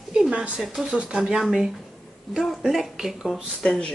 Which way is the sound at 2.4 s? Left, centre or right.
Centre.